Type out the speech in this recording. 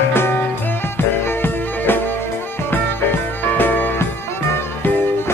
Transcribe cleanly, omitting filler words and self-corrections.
(no speech)